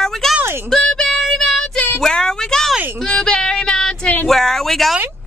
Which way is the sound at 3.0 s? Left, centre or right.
Centre.